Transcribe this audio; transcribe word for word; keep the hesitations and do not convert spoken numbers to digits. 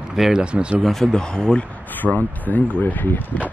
Very last minute. So we're gonna fill the whole front thing where he.